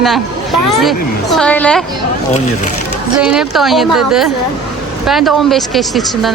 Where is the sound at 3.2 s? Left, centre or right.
Centre.